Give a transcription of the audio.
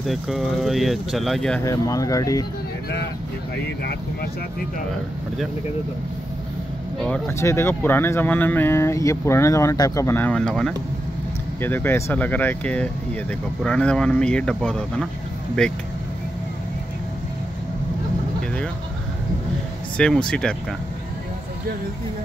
देखो ये चला गया है मालगाड़ी। और अच्छा ये देखो पुराने ज़माने में, ये पुराने ज़माने टाइप का बनाया हुआ इन लोगों ने। ये देखो ऐसा लग रहा है कि ये देखो पुराने ज़माने में ये डब्बा होता था ना बैग, ये देखो सेम उसी टाइप का।